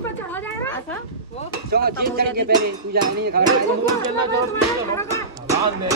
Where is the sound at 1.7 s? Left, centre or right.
Right.